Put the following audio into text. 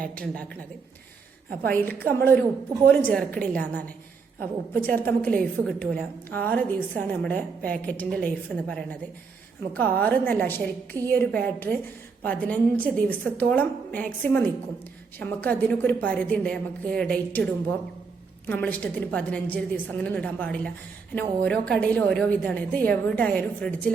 Batter ഉണ്ടാക്കണത്. അപ്പോൾ അതിലേക്ക് നമ്മളൊരു ഉപ്പ് പോലും ചേർക്കണില്ല എന്നാണ്. അപ്പോൾ ഉപ്പ് ചേർത്ത് നമുക്ക് ലൈഫ് കിട്ടൂല. 6 ദിവസമാണ് നമ്മുടെ പാക്കറ്റിന്റെ ലൈഫ് എന്ന് പറയണത്. നമുക്ക് 6 എന്നല്ല, ശരിക്കും ഈ ഒരു ബാറ്റർ 15 ദിവസത്തോളം മാക്സിമം നിൽക്കും. പക്ഷെ നമുക്ക് അതിനൊക്കെ ഒരു പരിധിയുണ്ട്. നമുക്ക് ഡേറ്റ് ഇടുമ്പോൾ നമ്മളിഷ്ടത്തിന് 15 ദിവസം അങ്ങനെയൊന്നും ഇടാൻ പാടില്ല. അങ്ങനെ ഓരോ കടയിലും ഓരോ വിധമാണ്. ഇത് എവിടെ ആയാലും ഫ്രിഡ്ജിൽ.